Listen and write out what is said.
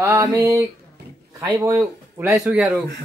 আমি খাই বৈ ওলাইছোগৈ আৰু।